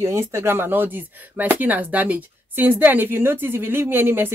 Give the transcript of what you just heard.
Your Instagram and all this, my skin has damaged. Since then, if you notice, if you leave me any message,